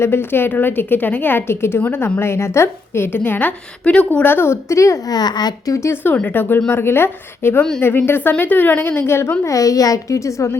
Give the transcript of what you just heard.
Availability ആയിട്ടുള്ള ticket ആണെങ്കിൽ ആ ടിക്കറ്റും കൊണ്ട് നമ്മളതിനകത്ത് കയറ്റുന്നതാണ്. പിന്നെ കൂടാതെ ഒത്തിരി ആക്ടിവിറ്റീസും ഉണ്ട് കേട്ടോ ഗുൽമർഗിൽ. ഇപ്പം വിന്റർ സമയത്ത് വരുവാണെങ്കിൽ നിങ്ങൾക്ക് ചിലപ്പം ഈ ആക്ടിവിറ്റീസിലൊന്നും